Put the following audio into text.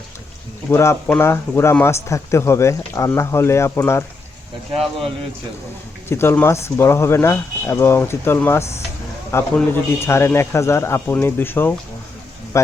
গুড়া পোনা, গুড়া মাছ থাকতে হবে, আর না হলে আপনার চিতল মাছ বড় হবে না। এবং চিতল মাছ আপনি যদি ছাড়েন 1000, আপনি 200।